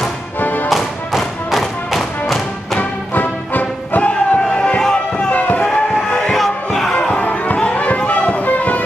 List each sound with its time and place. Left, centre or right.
0.4 s music: left
0.7 s music: centre
2.8 s music: left
5.5 s a sound: left
6.3 s music: centre
7.0 s music: left